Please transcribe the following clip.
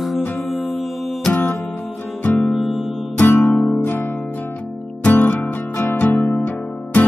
(no speech)